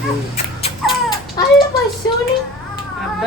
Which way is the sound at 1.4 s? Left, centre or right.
Centre.